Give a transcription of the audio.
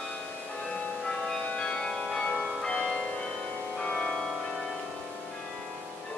(no speech)